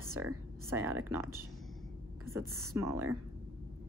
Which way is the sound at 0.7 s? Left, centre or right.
Centre.